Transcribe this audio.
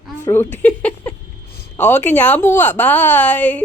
Frooti. Okay, ഞാൻ പോവാ, by.